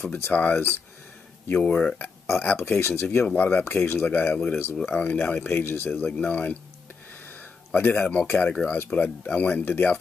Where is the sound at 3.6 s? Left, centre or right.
Left.